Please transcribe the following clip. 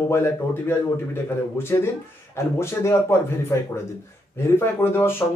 মোবাইলে একটা ওটিপি আসবে, ওটিপিটা এখানে বসিয়ে দিন। অ্যান্ড বসিয়ে দেওয়ার পর ভেরিফাই করে দিন। ভেরিফাই করে দেওয়ার সঙ্গে